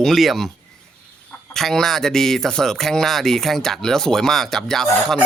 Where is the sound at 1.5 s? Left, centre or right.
Centre.